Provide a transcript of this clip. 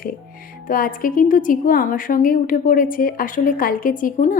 তো আজকে কিন্তু চিকু আমার সঙ্গেই উঠে পড়েছে। আসলে কালকে চিকু না